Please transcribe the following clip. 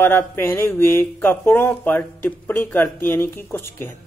पहने हुए कपड़ों पर टिप्पणी करती, यानी कि कुछ कहती।